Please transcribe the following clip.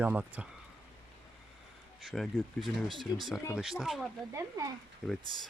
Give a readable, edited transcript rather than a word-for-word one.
Yağmakta. Şöyle gökyüzünü göstereyim size arkadaşlar. Havada değil mi? Evet.